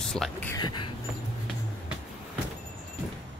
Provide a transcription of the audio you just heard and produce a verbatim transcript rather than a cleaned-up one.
Like.